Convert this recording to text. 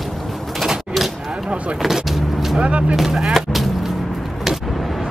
Getting mad, and I was like, I thought they would act.